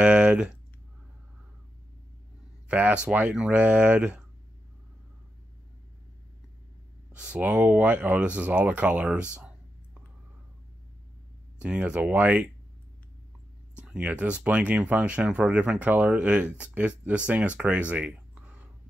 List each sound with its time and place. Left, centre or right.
0.0 s clicking: centre
2.7 s speech: centre
7.1 s speech: centre
11.6 s speech: centre
13.7 s speech: centre